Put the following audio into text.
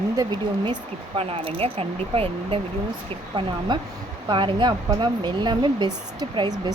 எந்த வீடியோவுமே ஸ்கிப் பண்ணாதீங்க. கண்டிப்பாக எந்த வீடியோவும் ஸ்கிப் பண்ணாமல் பாருங்கள். அப்போ தான் எல்லாமே பெஸ்ட்டு ப்ரைஸ்.